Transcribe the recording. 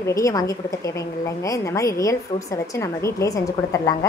வெளியே வாங்கி கொடுக்க தேவையில்லைங்க. இந்த மாதிரி ரியல் ஃப்ரூட்ஸை வச்சு நம்ம வீட்டிலேயே செஞ்சு கொடுத்துர்லாங்க.